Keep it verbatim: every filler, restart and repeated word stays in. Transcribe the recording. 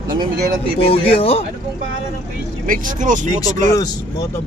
Namimigay ng T V. Pogi, oh. Ano pong pangalan ng page niyo? Mix Cruz Mix Motovlog. Cruz Moto.